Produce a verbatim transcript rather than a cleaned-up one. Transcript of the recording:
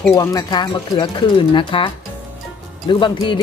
พวงนะคะมะเขือคืนนะคะ หรือบางที